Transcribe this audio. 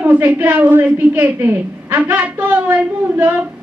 Somos esclavos del piquete. Acá todo el mundo.